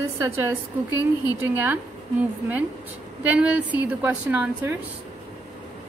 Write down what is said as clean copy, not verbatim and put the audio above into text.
Such as cooking, heating and movement. Then we'll see the question answers.